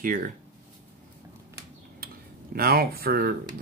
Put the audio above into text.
Here. Now for